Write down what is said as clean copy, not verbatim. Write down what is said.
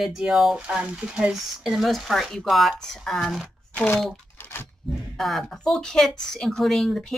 Deal because in the most part you got a full kit, including the